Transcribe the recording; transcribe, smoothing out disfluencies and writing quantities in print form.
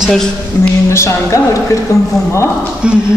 Ինչ-որ մի նշան կա, որ կրկնվում է։